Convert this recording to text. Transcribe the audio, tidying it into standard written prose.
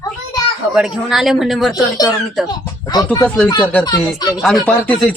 खबर घेऊन आले म्हणे वरतोड करून इथं. पण तू कसला विचार करते? आम्ही पार्टीचा.